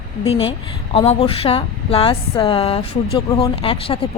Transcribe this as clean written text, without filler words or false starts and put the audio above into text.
দিনে অমাবস্যা প্লাস সূর্যগ্রহণ একসাথে।